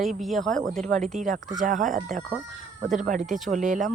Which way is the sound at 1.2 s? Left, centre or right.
Right.